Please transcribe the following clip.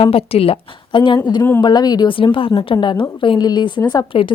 പറ്റില്ല. അത് ഞാൻ ഇതിനു മുമ്പുള്ള വീഡിയോസിലും പറഞ്ഞിട്ടുണ്ടായിരുന്നു. Rain ലില്ലീസിന് separate.